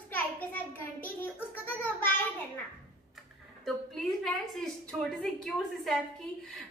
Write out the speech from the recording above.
Subscribe के साथ घंटी थी उसको तो दबा ही देना। तो प्लीज फ्रेंड्स, इस छोटे से क्यूट से शेफ की।